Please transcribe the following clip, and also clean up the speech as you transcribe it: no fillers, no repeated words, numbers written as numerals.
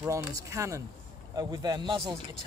Bronze cannon with their muzzles.